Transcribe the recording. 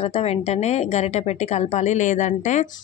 తర్వాత వెంటనే గరిటె పెట్టి కలపాలి, లేదంటే.